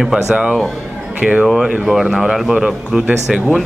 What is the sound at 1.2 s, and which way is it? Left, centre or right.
Speech, right.